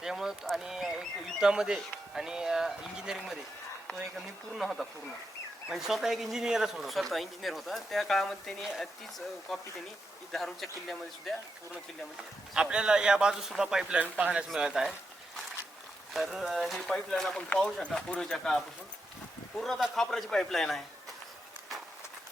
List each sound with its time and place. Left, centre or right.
0.0 s speech: centre
12.5 s a man's voice: centre
14.5 s speech: centre
16.1 s speech: centre